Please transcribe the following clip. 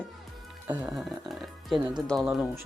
Genelde dağlardan oluşan.